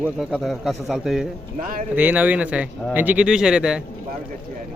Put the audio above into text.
कसं चालतंय? आता हे नवीनच आहे. यांची किती शर्यत आहे?